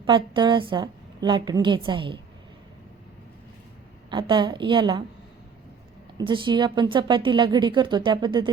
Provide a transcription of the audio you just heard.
पातळ असा लाटून घ्यायचा आहे. आता याला जशी आपण चपातीला घडी करतो त्या पद्धतीने.